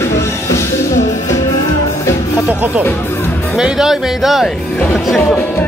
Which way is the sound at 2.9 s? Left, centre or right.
Left.